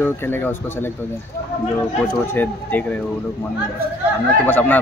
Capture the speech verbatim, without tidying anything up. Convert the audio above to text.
जो खेलेगा उसको सेलेक्ट हो जाए, जो कोच वोच है देख रहे हो वो लोग मालूम है। हम लोग तो बस अपना।